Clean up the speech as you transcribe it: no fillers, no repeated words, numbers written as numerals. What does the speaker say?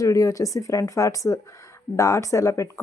Video వచ్చేసి front parts dots ఎలా పెట్టుకోవాలి.